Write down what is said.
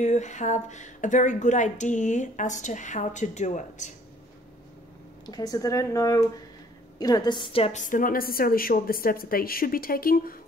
Have a very good idea as to how to do it. Okay, so they don't know, the steps. They're not necessarily sure of the steps that they should be taking.